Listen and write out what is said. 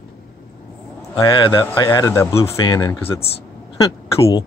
I added that blue fan in because it's cool.